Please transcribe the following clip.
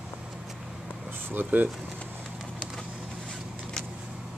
Flip it.